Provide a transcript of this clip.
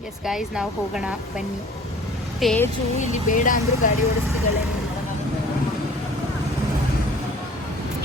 Yes guys, ನಾವು ಹೋಗೋಣ ಬನ್ನಿ. ತೇಜು ಇಲ್ಲಿ ಬೇಡ ಅಂದರೂ ಗಾಡಿ ಓಡಿಸ್ತಿದ್ದಾಳೆ.